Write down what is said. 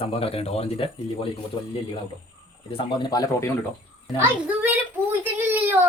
സംഭവം കിടക്കുന്നുണ്ട്. ഓറഞ്ചിന്റെ ഇല്ലി പോലെ ഇരിക്കും, കുറച്ച് വലിയ ഇല്ലികളാവും കേട്ടോ. ഇത് സംഭവം പല പ്രോട്ടീനും ഉണ്ട് കേട്ടോ. ഇതുവരെ പോയിട്ടില്ലല്ലോ.